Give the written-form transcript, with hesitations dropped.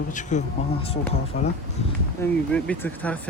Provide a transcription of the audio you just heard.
Çıkıyorum ana sokağa falan. Dediğim gibi bir tık ters.